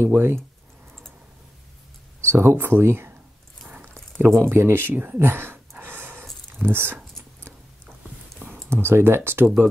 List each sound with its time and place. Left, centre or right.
0.0 s speech: right
2.2 s speech: right
4.4 s speech: right
8.6 s speech: right